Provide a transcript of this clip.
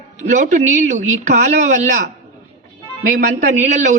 లోటు నీళ్లు ఈ కాలువ వల్ల మేమంతా నీళ్ళల్లో.